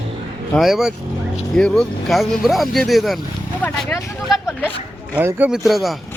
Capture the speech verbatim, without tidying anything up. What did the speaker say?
हा, हे बघ, हे रोज खास मेंबर आमच्या इथे येतात. तू फटाक्यांचं दुकान बोलले. हा, का मित्राचा.